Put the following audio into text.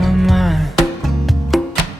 My mind.